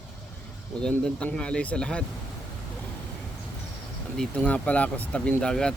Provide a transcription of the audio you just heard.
Magandang tanghali sa lahat. Andito nga pala ako sa tabing dagat.